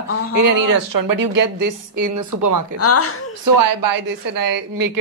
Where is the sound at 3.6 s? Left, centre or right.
Right.